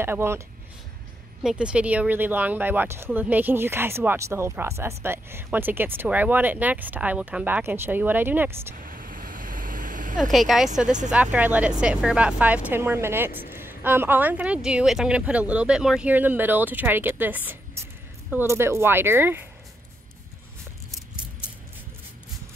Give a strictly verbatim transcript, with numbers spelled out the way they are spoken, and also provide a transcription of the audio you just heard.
I won't make this video really long by watch, making you guys watch the whole process, but once it gets to where I want it next, I will come back and show you what I do next. Okay guys, so this is after I let it sit for about five, ten more minutes. Um, all I'm gonna do is I'm gonna put a little bit more here in the middle to try to get this a little bit wider.